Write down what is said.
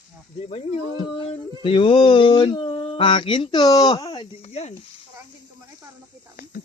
Di man yun. Ito yun. Akin to. Ah, di yan. Parang din ko man ay para makita mo.